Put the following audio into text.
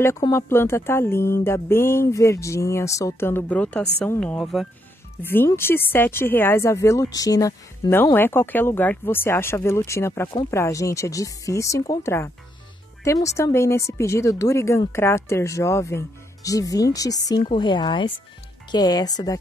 Olha como a planta tá linda, bem verdinha, soltando brotação nova. R$ 27 a velutina. Não é qualquer lugar que você acha a velutina para comprar, gente, é difícil encontrar. Temos também nesse pedido Durigan Crater Jovem, de R$ 25, que é essa daqui.